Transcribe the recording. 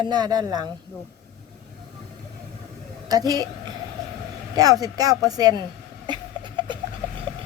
านหน้าด้านหลังดู กะทิ 99%